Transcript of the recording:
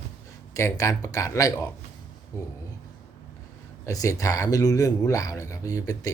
แก่งการประกาศไล่ออก โอ้โห ไอ้เศรษฐาไม่รู้เรื่องรู้ราวเลยครับไปเตะ